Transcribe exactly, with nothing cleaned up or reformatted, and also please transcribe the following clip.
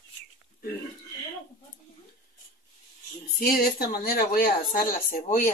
Así, de esta manera voy a asar la cebolla.